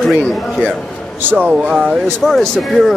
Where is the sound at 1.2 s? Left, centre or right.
Right.